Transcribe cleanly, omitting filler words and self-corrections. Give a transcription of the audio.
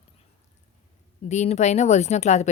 దీనిపైన original cloth.